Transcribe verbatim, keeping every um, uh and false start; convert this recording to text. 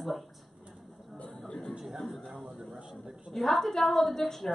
But you have to download the Russian dictionary. You have to download the dictionary.